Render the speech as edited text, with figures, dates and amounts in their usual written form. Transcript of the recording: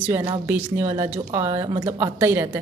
जो है ना बेचने वाला जो मतलब आता ही रहता है।